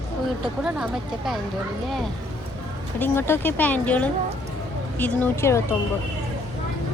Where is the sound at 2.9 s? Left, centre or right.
Centre.